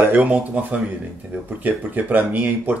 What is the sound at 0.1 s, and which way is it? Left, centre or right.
Speech, right.